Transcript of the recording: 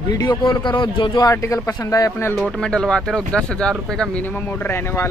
Video call करो, जो जो आर्टिकल पसंद आए अपने लोट में डलवाते रहो। 10,000 रुपये का मिनिमम ऑर्डर रहने वाला।